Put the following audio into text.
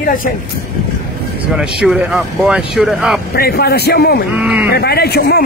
He's gonna shoot it up, boy. Shoot it up. Preparación moment. Preparation moment.